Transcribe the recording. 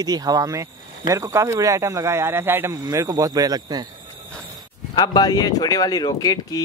थी हवा में। मेरे को काफ़ी बढ़िया आइटम लगा यार, ऐसे आइटम मेरे को बहुत बढ़िया लगते हैं। अब बारी है छोटे वाली रॉकेट की।